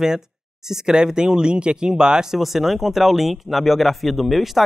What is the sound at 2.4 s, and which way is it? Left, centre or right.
Speech, centre.